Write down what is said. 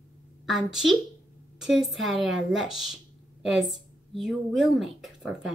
አንቺ ትሰሪያለሽ is you will make for feminine.